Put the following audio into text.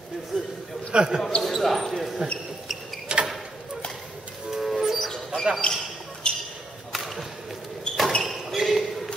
64，64啊，64。好的。